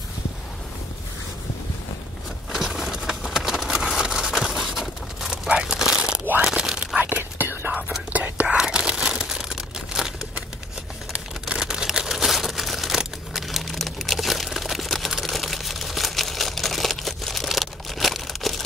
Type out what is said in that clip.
But what? I can do nothing to that.